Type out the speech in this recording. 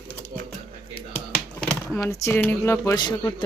আমার চিরুনিগুলো পরিষ্কার করতে।